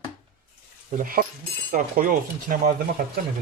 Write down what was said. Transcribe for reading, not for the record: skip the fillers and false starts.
Böyle hafif bir tık daha koyu olsun. İçine malzeme katacağım ya.